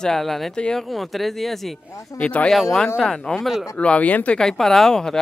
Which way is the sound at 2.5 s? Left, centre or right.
Centre.